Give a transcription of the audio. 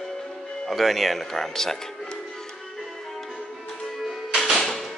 I'll go in here and look around a sec.